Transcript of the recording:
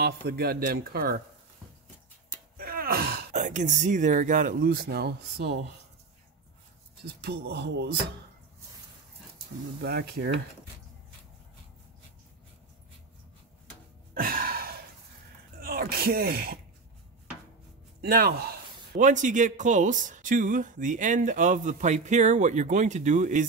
Off the goddamn car. I can see there, I got it loose now, so just pull the hose from the back here. Okay. Now, once you get close to the end of the pipe here, what you're going to do is